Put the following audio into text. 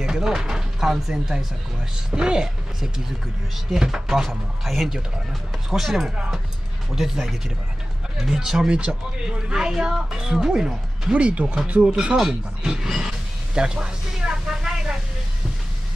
やけど、感染対策はして席作りをして、お母さんも大変って言ったからな、少しでもお手伝いできればなと。めちゃめちゃすごいな。ブリとカツオとサーモンかな。いただきます。